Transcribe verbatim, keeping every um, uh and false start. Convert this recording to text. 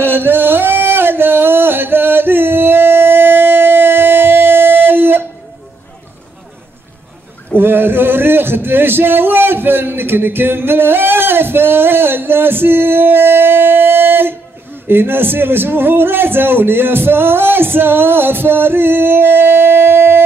لا لا لا لي وروري خد جوابا نكمل فلاسي إناسي الجمهور زوني فاسافري.